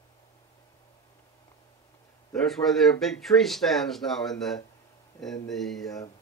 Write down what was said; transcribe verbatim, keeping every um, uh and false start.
There's where the big tree stands now in the in the uh,